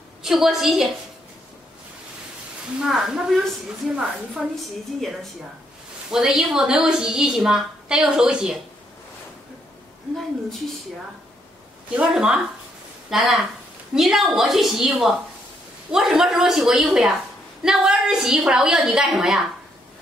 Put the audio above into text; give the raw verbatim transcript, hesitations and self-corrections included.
去给我洗洗。妈，那不有洗衣机吗？你放进洗衣机也能洗啊。我的衣服能用洗衣机洗吗？得用手洗。那你去洗啊。你说什么？兰兰，你让我去洗衣服，我什么时候洗过衣服呀？那我要是洗衣服了，我要你干什么呀？